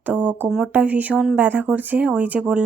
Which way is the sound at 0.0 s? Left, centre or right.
Right.